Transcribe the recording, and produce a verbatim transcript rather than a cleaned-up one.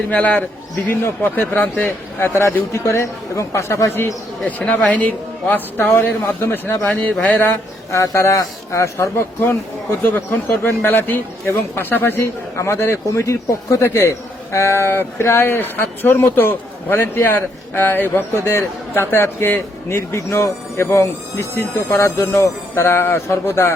মেলার বিভিন্ন পথে প্রান্তে আহ, তারা ডিউটি করে এবং পাশাপাশি এ, সেনাবাহিনীর ওয়াচ টাওয়ারের মাধ্যমে সেনাবাহিনীর ভাইয়েরা আহ, তারা আহ, সর্বক্ষণ পর্যবেক্ষণ করবেন মেলাটি এবং পাশাপাশি আমাদের এই কমিটির পক্ষ থেকে আহ, প্রায় সাতশোর মতো ভলেন্টিয়ার এই ভক্তদের যাতায়াতকে নির্বিঘ্ন এবং নিশ্চিন্ত করার জন্য তারা আহ, সর্বদা।